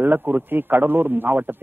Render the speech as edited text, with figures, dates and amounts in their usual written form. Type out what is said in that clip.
கள்ளக்குறிச்சி, கடலூர் மாவட்டத்தில்.